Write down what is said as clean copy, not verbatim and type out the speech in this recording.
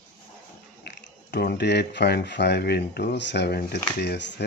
28.5 into 73 వేస్తే.